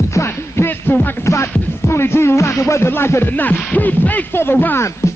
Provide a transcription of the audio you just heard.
Spot, hit to rock a spot. Spoonie G rock it whether you like it or not. We thank for the rhyme.